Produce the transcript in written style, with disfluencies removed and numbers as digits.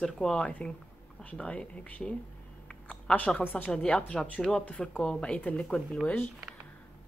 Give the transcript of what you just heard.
بتتركوها I think 10 دقايق هيك شيء، 10 15 دقيقة، بترجعوا بتشيلوها، بتفركوا بقية ال liquid بالوجه.